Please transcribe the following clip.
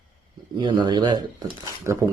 เงื่อนอะไรก็ได้ แต่ผม